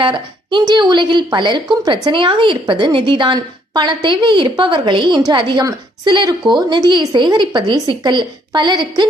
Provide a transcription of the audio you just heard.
இன்றைய உலகில் பலருக்கும் பிரச்சனையாக இருப்பது நிதிதான். பண தேவை இருப்பவர்களே இன்று அதிகம். சிலருக்கோ நிதியை சேகரிப்பதில் சிக்கல். பலருக்கு